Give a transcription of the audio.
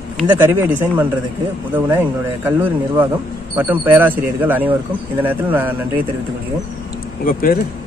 இந்த கருவியை டிசைன் பண்ணுறதுக்கு உதவுன எங்களுடைய கல்லூரி நிர்வாகம் மற்றும் பேராசிரியர்கள் அனைவருக்கும் இந்த நேரத்தில் நான் நன்றியை தெரிவித்துக் கொள்கிறேன். உங்கள் பேர்?